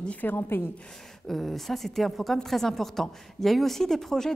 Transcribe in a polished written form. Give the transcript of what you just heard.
Différents pays. Ça, c'était un programme très important. Il y a eu aussi des projets.